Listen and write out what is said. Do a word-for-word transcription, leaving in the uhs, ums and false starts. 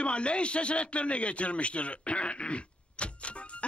İhtimalle hisse senetlerini getirmiştir.